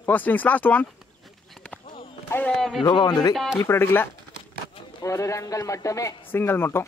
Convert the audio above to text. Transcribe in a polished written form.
First innings last one. லோவா வந்தது, keeper எடுக்கல. ஒரு ரன்கள் மட்டுமே, சிங்கிள் மட்டும்.